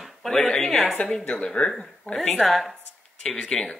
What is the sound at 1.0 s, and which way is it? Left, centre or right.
Speech, left.